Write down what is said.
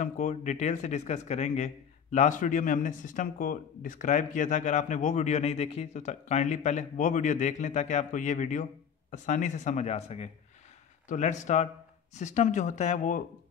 को डिटेल से डिस्कस करेंगे। लास्ट वीडियो में हमने सिस्टम को डिस्क्राइब किया था। अगर आपने वो वीडियो नहीं देखी तो काइंडली पहले वो वीडियो देख लें ताकि आपको ये वीडियो आसानी से समझ आ सके। तो let's start. System जो होता है वो